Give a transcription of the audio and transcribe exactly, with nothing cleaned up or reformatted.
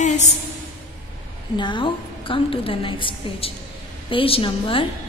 S. Now come to the next page. Page number.